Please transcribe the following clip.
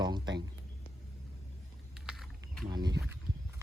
ลองแต่ง ประมาณนี้ครับ